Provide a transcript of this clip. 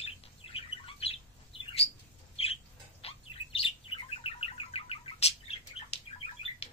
(no speech)